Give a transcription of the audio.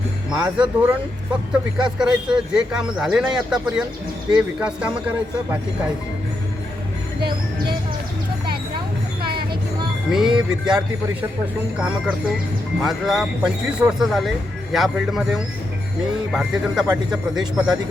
माझं धोरण फक्त विकास करायचं, जे काम झाले नाही आत्तापर्यंत ते विकास कामं करायचं, बाकी काहीच नाही. म्हणजे तुमचं बॅकग्राऊंड काय आहे किंवा? मी विद्यार्थी परिषदपासून कामं करतो. माझा 25 वर्ष झाले या फील्डमध्ये येऊन. मी भारतीय जनता पार्टीचा प्रदेश पदाधिकारी.